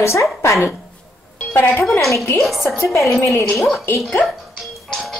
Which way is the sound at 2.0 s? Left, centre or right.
Left.